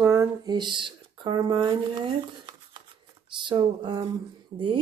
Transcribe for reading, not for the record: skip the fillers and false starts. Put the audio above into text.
One is carmine red. So